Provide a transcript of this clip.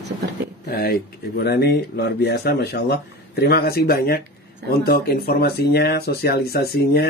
Seperti itu. Baik, Ibu Nani, luar biasa, Masya Allah. Terima kasih banyak untuk informasinya, sosialisasinya.